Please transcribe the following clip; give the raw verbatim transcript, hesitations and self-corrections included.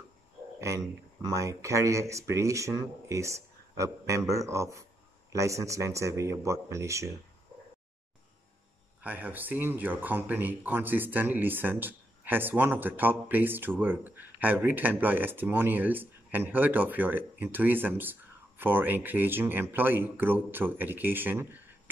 And my career aspiration is a member of Licensed Land Surveyor Board Malaysia. I have seen your company consistently listened as one of the top places to work. I have read employee testimonials and heard of your enthusiasms for encouraging employee growth through education.